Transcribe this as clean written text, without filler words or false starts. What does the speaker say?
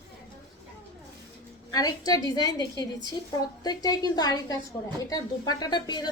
আরেকটা ডিজাইন দেখিয়ে দিচ্ছি, প্রত্যেকটাই কিন্তু আরি কাজ করা। এটা দোপাট্টাটা পেয়ে।